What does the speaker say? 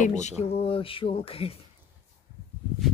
Семечки щелкает.